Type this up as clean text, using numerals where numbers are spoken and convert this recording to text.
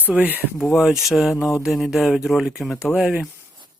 Бувають ще на 1,9 ролики металеві.